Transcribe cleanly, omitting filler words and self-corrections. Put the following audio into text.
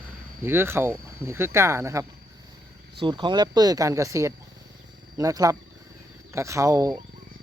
นี่คือเขานี่คือก้านะครับ สูตรของแรปเปอร์การเกษตร นะครับ กับเขา